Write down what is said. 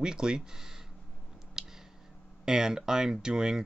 Weekly, and I'm doing